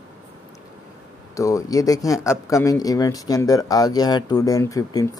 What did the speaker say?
तो ये देखें अपकमिंग इवेंट्स के अंदर आ गया है टुडे इन 15।